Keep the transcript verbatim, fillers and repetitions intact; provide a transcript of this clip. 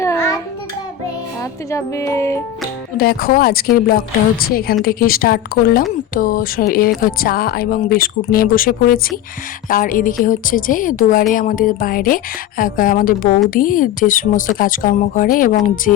আটতে যাবে। দেখো, আজকের ব্লগটা হচ্ছে এখান থেকে স্টার্ট করলাম। তো এ দেখো, চা এবং বিস্কুট নিয়ে বসে পড়েছি। আর এদিকে হচ্ছে যে দুয়ারে আমাদের বাইরে আমাদের বৌদি যে সমস্ত কাজকর্ম করে এবং যে।